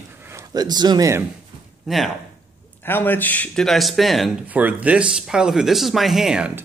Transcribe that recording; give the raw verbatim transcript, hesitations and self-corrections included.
Let's zoom in. Now, how much did I spend for this pile of food? This is my hand.